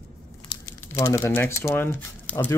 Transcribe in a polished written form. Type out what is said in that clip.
Move on to the next one. I'll do